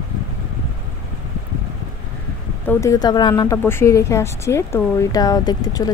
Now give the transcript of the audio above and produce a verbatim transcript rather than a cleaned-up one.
তো ওদিকে তো আবার রান্নাটা বসিয়ে রেখে আসছি, তো এটা দেখতে চলে।